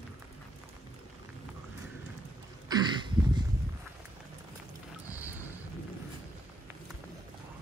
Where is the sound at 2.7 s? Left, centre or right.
Centre.